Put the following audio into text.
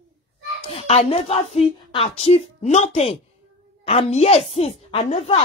I never fit achieve nothing. I'm here since. I never.